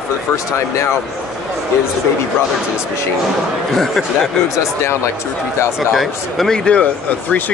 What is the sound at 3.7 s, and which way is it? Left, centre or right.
Speech, centre.